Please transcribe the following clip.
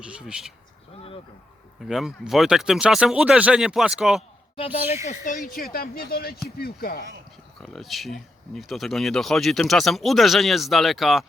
Rzeczywiście. Nie wiem. Wojtek tymczasem uderzenie płasko. Za daleko stoicie, tam nie doleci piłka. Piłka leci. Nikt do tego nie dochodzi. Tymczasem uderzenie z daleka.